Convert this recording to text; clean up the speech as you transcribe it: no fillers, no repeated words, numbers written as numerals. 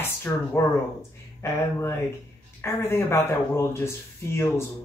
Western world, and like everything about that world just feels